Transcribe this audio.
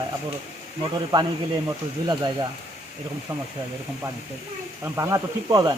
আবার মোটরে পানি গেলে মোটর ঝুলা জায়গা, এরকম সমস্যা হয় এরকম পানিতে, কারণ ভাঙা তো ঠিক পাওয়া যায় না।